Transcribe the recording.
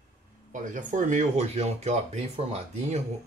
Olha, já formei o rojão aqui, ó, bem formadinho.